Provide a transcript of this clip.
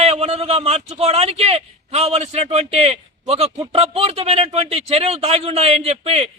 వనరుగా మార్చుకోవడానికి కావలసినటువంటి ఒక కుట్రపూరితమైనటువంటి చర్యలు దాగి ఉన్నాయని చెప్పి.